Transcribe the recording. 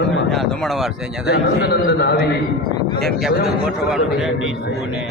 ત્યાં જમણવાર છે, અહીંયા જાય છે. કેમ કે આ બધું ગોઠવવાનું છે, ડીશું ને.